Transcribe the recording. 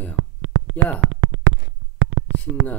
야, 신나.